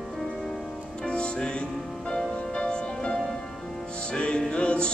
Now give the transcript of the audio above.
Sing, sing a